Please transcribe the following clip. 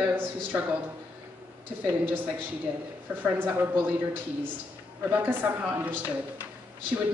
Those who struggled to fit in just like she did, for friends that were bullied or teased, Rebecca somehow understood. She would